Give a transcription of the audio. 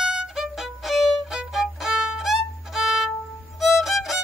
(no speech)